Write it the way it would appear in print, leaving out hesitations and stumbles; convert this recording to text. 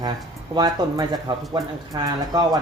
เพราะว่าต้นไม้จะเข้าทุกวันอังคารแล้วก็วัน